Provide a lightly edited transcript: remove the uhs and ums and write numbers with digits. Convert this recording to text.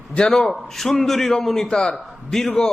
যেন সুন্দরী রমণী তার দীর্ঘ।